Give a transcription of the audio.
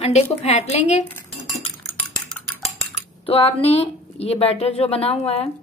अंडे को फेंट लेंगे। तो आपने ये बैटर जो बना हुआ है।